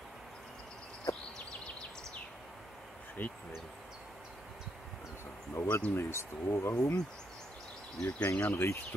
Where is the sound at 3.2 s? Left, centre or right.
Left.